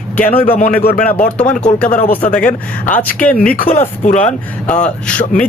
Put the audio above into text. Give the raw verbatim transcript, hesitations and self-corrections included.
কেনই বা মনে করবে না? বর্তমান কলকাতার অবস্থা দেখেন, আজকে নিকোলাস পুরান।